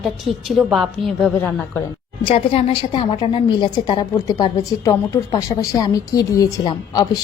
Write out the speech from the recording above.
ঠিক ছিল বা আপনি এভাবে রান্না করেন। যাদের রান্নার সাথে আমার রান্নার মিল আছে তারা বলতে পারবে যে টমেটোর পাশাপাশি আমি কি দিয়েছিলাম। অবশ্যই।